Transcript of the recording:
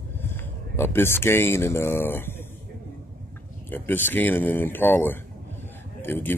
A Biscayne and an Impala. They will give